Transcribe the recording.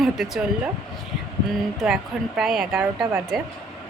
হতে চললো। তো এখন প্রায় 11টা বাজে।